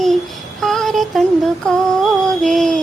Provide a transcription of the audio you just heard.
హారతందుకోవే.